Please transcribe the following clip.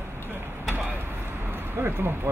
Perché tu non puoi.